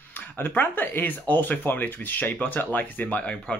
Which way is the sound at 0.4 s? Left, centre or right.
Left.